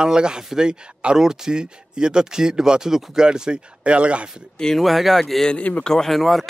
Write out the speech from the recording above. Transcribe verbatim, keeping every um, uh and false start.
Laga xafiday caruurtii iyo dadkii dhibaatada ku gaadhisay ayaa laga xafiday. Waa hagaag. Iminka waxaynu.